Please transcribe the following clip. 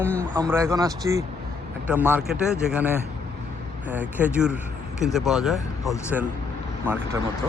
আমরা এখন আসছি একটা মার্কেটে যেখানে খেজুর কিনতে পাওয়া যায়, হোলসেল মার্কেটের মতো।